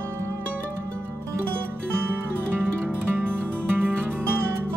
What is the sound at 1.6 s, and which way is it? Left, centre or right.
Music, right.